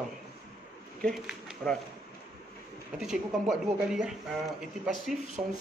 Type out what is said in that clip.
Okey, alright. Nanti cikgu akan buat dua kali ya. Aktif pasif.